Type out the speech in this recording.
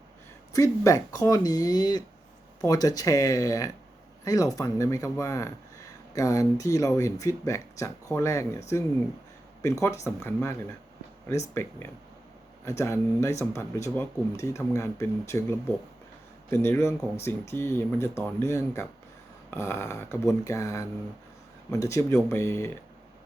Feedback ข้อนี้ พอจะแชร์ให้เราฟังได้ไหมครับว่า การที่เราเห็น feedback จากข้อแรกเนี่ย ซึ่งเป็นข้อที่สำคัญมากเลยนะ respect เนี่ย อาจารย์ได้สัมผัสโดยเฉพาะกลุ่มที่ทำงานเป็นเชิงระบบ เป็นในเรื่องของสิ่งที่มันจะต่อเนื่องกับ กระบวนการ มันจะเชื่อมโยงไป